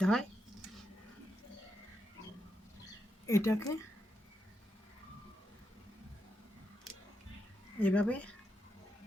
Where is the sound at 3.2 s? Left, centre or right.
Centre.